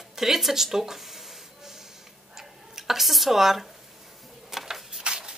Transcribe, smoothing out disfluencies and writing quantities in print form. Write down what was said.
30 штук. Аксессуар.